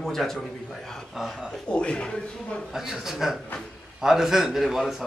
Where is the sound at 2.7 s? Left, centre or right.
Centre.